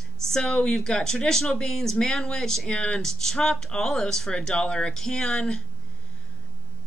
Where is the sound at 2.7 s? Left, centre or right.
Centre.